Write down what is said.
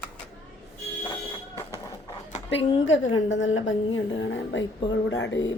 പിങ്കൊക്കെ കണ്ട് നല്ല ഭംഗിയുണ്ട് കാണാൻ. പൈപ്പുകളൂടെ.